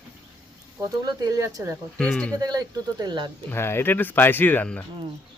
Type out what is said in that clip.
কতগুলো তেল যাচ্ছে দেখো, টেস্টি খেতে গেলে একটু তো তেল লাগবে। হ্যাঁ, এটা একটু স্পাইসি রান্না। হুম।